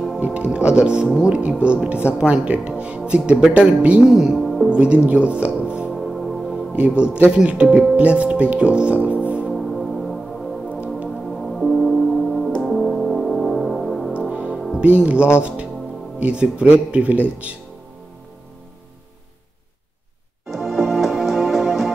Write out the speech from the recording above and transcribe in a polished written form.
it in others, more you will be disappointed. Seek the better being within yourself. You will definitely be blessed by yourself. Being lost is a great privilege.